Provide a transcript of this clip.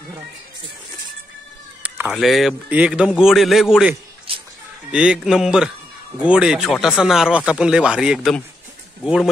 आले एकदम गोड आहे, लय गोड आहे, एक नंबर गोड आहे. छोटासा नारळ होता पण लय भारी, एकदम गोड.